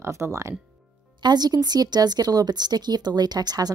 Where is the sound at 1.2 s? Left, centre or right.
Right.